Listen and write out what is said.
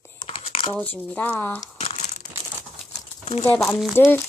넣어줍니다. 근데 만들